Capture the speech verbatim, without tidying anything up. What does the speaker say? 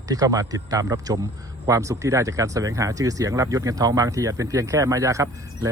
ที่เข้ามาติดตามรับชม ความสุขที่ได้จากการแสวงหาชื่อเสียงรับยศเงินทองบางทีอาจเป็นเพียงแค่มายาครับ